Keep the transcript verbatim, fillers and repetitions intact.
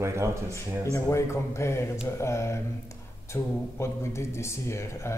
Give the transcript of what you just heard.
Great artists, yes. In a way, compared um, to what we did this year. Uh,